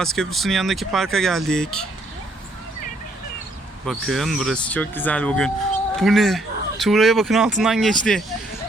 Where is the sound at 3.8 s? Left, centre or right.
Centre.